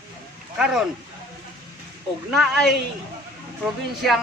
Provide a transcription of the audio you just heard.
Karon og naay probinsya.